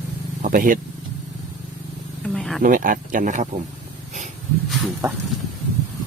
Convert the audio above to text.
เอาไปเฮ็ด ทำไมอัด หน่อไม้อัดกันนะครับผม นี่ปะ